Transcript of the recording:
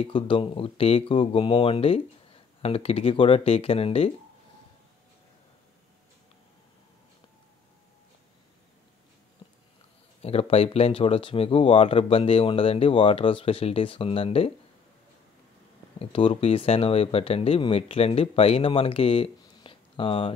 టేకు గుమ్మం అండి. అండ్ కిటికీ కూడా టేకేనండి. ఇక్కడ పైప్ లైన్ చూడొచ్చు, మీకు వాటర్ ఇబ్బంది ఏమి ఉండదండి, వాటర్ ఫెసిలిటీస్ ఉందండి. తూర్పు ఈశాన్యం వైపు అటండి. మెట్లండి. పైన మనకి.